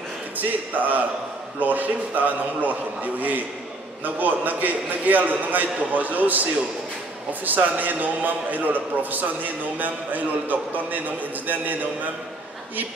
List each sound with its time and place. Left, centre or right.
0.4 s a man's voice: right
7.4 s a man's voice: right